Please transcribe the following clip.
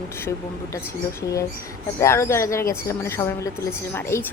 সেই বন্ধুটা ছিল সেই, তারপরে আরও যারা যারা গেছিলাম মানে সবাই মিলে তুলেছিলাম। আর এই।